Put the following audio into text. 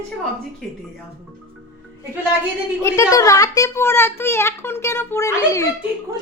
এসে ভাবছি খেতে যাবো। একটু লাগিয়ে দে টিকুলি। এটা তো রাতে পড়া, তুই এখন কেন পরে নিলি? টিকুলি।